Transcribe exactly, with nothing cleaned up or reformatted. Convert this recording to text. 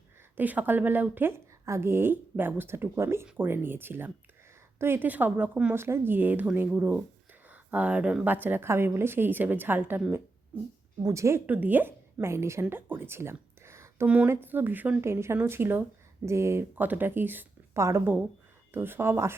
তাই সকালবেলা উঠে আগে এই ব্যবস্থাটুকু আমি করে নিয়েছিলাম। তো এতে সব রকম মশলা, জিরে, ধনে গুঁড়ো, আর বাচ্চারা খাবে বলে সেই হিসাবে ঝালটা বুঝে একটু দিয়ে ম্যারিনেশানটা করেছিলাম। তো মনে তো ভীষণ টেনশানও ছিল যে কতটা কি পারবো, তো সব।